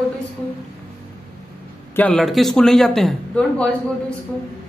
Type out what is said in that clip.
Go to school? क्या लड़के school नहीं जाते हैं? Don't boys go to school?